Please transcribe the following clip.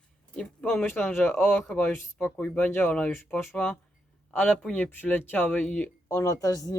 I pomyślałem, że o, chyba już spokój będzie, ona już poszła. Ale później przyleciały i ona też z nimi.